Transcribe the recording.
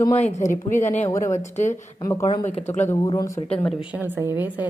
சும்மா இது சரி புளி தானே ஊற வச்சுட்டு நம்ம குழம்பு வைக்கிறதுக்குள்ளே அது ஊறும்னு சொல்லிட்டு அந்த மாதிரி விஷயங்கள் செய்யவே.